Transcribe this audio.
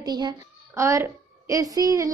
है। और इसी।